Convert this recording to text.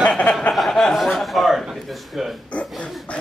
You worked hard to get this good.